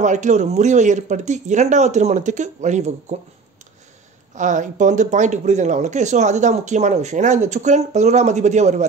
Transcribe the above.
வாழ்க்கையில் ஒரு முறிவை ஏற்படுத்தி இரண்டாவது திருமணத்துக்கு வழிவகுக்கும். இப்போ வந்து பாயிண்ட்டுக்கு புரியுதுங்களா உங்களுக்கு? ஸோ அதுதான் முக்கியமான விஷயம். ஏன்னா இந்த சுக்கிரன் 11ஆம் அதிபதியாக வருவார்.